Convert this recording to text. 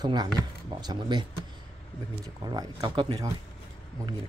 Không làm nhé, bỏ sang một bên. Bên mình chỉ có loại cao cấp này thôi. 1000.